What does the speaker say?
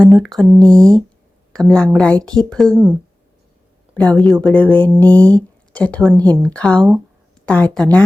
มนุษย์คนนี้กำลังไร้ที่พึ่ง เราอยู่บริเวณนี้จะทนเห็นเขาตายต่อหน้า